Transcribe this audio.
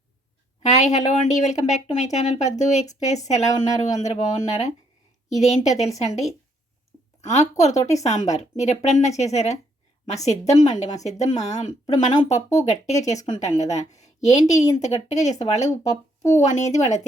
Hi hello అండి, welcome back to my channel Paddu Express. ఎలా ఉన్నారు? అందరూ బాగున్నారా? ఇదేంటో తెలుసండి, ఆకుకూరతోటి సాంబార్. మీరు ఎప్పుడన్నా చేశారా? మా సిద్ధమ్మ అండి, మా సిద్ధమ్మ. ఇప్పుడు మనం పప్పు గట్టిగా చేసుకుంటాం కదా, ఏంటి ఇంత గట్టిగా చేస్తే వాళ్ళు పప్పు అనేది వాళ్ళ.